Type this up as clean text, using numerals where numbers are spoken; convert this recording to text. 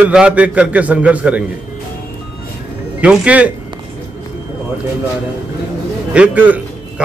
रात एक करके संघर्ष करेंगे, क्योंकि एक।